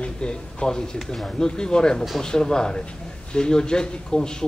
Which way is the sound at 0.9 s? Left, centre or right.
Centre.